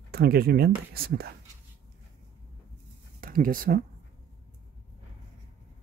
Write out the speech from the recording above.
당겨주면 되겠습니다. 당겨서.